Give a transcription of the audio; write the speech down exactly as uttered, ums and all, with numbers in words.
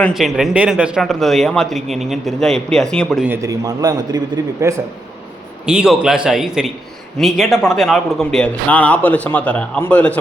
Chain ரெண்டே ரெண்டு restaurant இருந்ததை ஏமாத்திருக்கீங்க நீங்கன்னு தெரிஞ்சால் எப்படி அசிங்கப்படுவீங்க தெரியுமான்லாம் அவங்க திருப்பி திருப்பி பேச ஈகோ கிளாஷ் ஆகி, சரி நீ கேட்ட பணத்தை என்னால் கொடுக்க முடியாது, நான் நாற்பது லட்சமாக தரேன், ஐம்பது லட்சம்.